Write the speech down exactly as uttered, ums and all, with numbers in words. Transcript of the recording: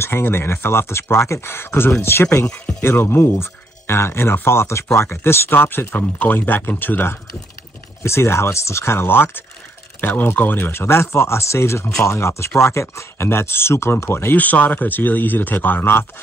Hanging there, and it fell off the sprocket, because when it's shipping, it'll move uh, and it'll fall off the sprocket. This stops it from going back into the, you see that how it's just kind of locked? That won't go anywhere. So that fall, uh, saves it from falling off the sprocket, and that's super important. I use solder because it's really easy to take on and off.